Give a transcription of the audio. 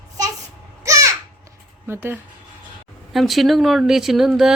ಮತ್ತು ನಮ್ಮ ಚಿನ್ನುಗೆ ನೋಡಿ, ಚಿನ್ನಂದ.